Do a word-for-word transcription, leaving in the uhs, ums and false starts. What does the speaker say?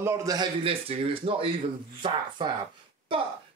A lot of the heavy lifting, and it's not even that fab. But